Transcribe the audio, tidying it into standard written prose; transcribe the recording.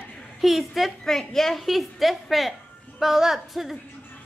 He's different, yeah, he's different. Roll up to the...